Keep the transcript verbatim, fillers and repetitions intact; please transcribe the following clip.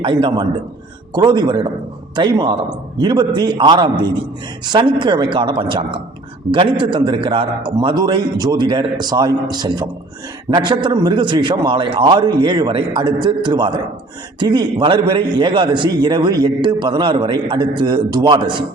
ஐந்தாம் ஆண்டு குரோதி வருடம் தை மாதம் இருபத்தி ஆறாம் தேதி சனிக்கிழமைக்கான பஞ்சாங்கம் கணித்து தந்திருக்கிறார் மதுரை ஜோதிடர் சாய் செல்வம். நட்சத்திரம் மிருகசீரிஷம் மாலை ஆறு ஏழு வரை, அடுத்து திருவாதிரை. திதி வளர்பிறை ஏகாதசி இரவு எட்டு பதினாறு வரை, அடுத்து துவாதசி.